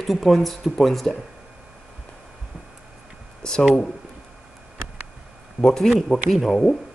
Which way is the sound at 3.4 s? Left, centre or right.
Centre.